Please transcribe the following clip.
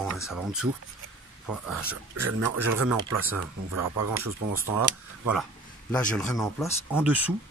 Ça va en dessous. Je le remets en place, hein. On verra pas grand chose pendant ce temps-là. Voilà. Là, je le remets en place. En dessous.